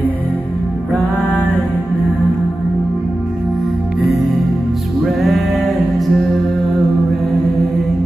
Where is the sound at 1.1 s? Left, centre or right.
Right.